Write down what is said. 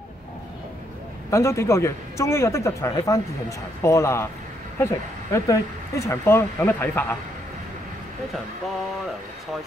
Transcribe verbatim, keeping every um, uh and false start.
等咗幾個月，終於有得入場睇翻現場波啦。Patrick，你對呢場波有咩睇法啊？呢場波由賽。